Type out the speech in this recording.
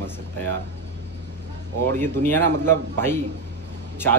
सकता यार। और ये दुनिया ना मतलब भाई।